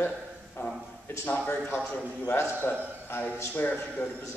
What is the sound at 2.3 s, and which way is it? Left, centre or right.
Speech, left.